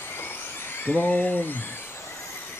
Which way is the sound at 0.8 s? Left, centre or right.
Left.